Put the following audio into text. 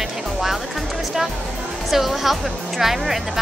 To take a while to come to a stop, so it will help a driver in the